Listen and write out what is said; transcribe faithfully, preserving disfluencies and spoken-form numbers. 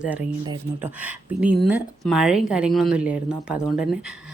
ഇറങ്ങിയിട്ടുണ്ടായിരുന്നു കേട്ടോ. പിന്നെ ഇന്ന് മഴയും കാര്യങ്ങളൊന്നും ഇല്ലായിരുന്നു. അപ്പോൾ അതുകൊണ്ട് തന്നെ.